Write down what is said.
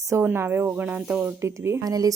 So ನಾವೇ ಹೋಗೋಣ ಅಂತ ಹೊರಟಿದ್ವಿ. ಮನೇಲಿ.